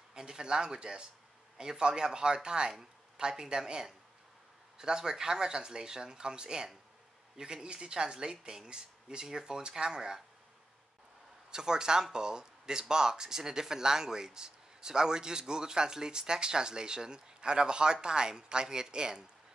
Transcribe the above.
in different languages, and you'll probably have a hard time typing them in. So that's where camera translation comes in. You can easily translate things using your phone's camera. So for example, this box is in a different language. So if I were to use Google Translate's text translation, I would have a hard time typing it in.